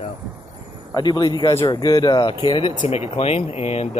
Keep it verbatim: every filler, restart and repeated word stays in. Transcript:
I do believe you guys are a good uh, candidate to make a claim, and.